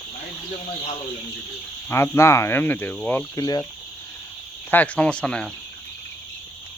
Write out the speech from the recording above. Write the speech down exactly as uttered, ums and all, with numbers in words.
Light দিলে মনে হয় ভালো হলো ভিডিও। আর না, এমনিতে অল ক্লিয়ার থাক, সমস্যা নাই আর।